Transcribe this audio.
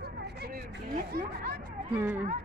Init, no? Hmm.